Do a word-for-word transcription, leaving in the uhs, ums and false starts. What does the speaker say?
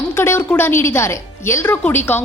ಕಡೆಯವರು ಕೂಡ ನೀಡಿದ್ದಾರೆ. ಎಲ್ಲರೂ ಕೂಡಿ.